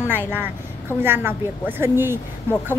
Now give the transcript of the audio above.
Này là không gian làm việc của Sơn Nhi, một không.